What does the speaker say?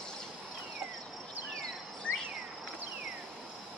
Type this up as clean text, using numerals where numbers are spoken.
(no speech)